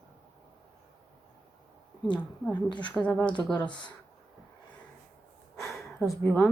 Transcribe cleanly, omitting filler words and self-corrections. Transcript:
No, aż troszkę za bardzo go rozbiłam.